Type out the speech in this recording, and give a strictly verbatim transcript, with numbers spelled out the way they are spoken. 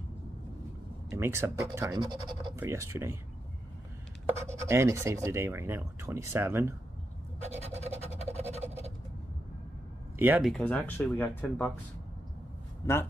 It makes up big time for yesterday. And it saves the day right now. twenty-seven. Yeah, because actually we got ten bucks. Not